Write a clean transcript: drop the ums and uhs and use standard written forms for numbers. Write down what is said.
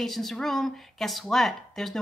Patient's room, guess what? There's no